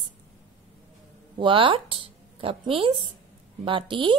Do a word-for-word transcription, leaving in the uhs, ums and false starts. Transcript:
What? Cup means বাটি।